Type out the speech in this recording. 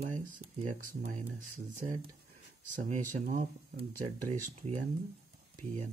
X minus z summation of z raised to n Pn.